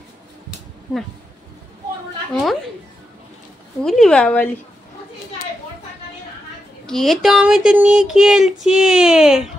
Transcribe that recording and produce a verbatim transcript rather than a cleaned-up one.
না উলি বাবালি, কে টমেটো নিয়ে খেলছে?